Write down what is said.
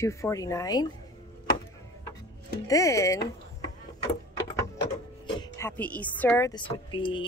$2.49. And then Happy Easter. This would be